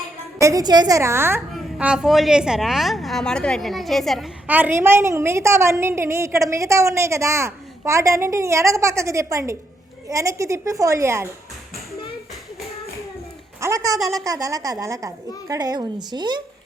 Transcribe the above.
ఏది చేశారా? ఫోల్డ్ చేశారా? మడత పెట్టండి, చేశారా? ఆ రిమైనింగ్ మిగతావన్నింటిని ఇక్కడ మిగతా ఉన్నాయి కదా, వాటన్నింటిని వెనక పక్కకి తిప్పండి. వెనక్కి తిప్పి ఫోల్డ్ చేయాలి. అలా కాదు, అలా కాదు, అలా కాదు, అలా కాదు, ఇక్కడే ఉంచి.